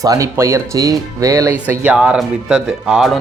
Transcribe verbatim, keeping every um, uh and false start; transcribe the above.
சனி பயிற்சி வேலை செய்ய ஆரம்பித்தது. ஆளுநர்.